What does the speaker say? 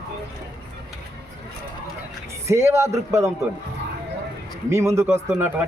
సేవా దృక్పథంతో మీ ముందుకు వస్తున్నటువంటి.